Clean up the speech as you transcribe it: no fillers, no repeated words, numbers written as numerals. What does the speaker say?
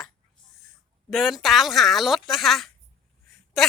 เดินตามหารถนะคะ แต่